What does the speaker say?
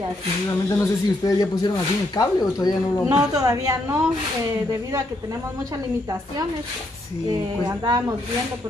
Precisamente no sé si ustedes ya pusieron así el cable o todavía no lo han No, todavía no, debido a que tenemos muchas limitaciones. Sí, pues, andábamos viendo.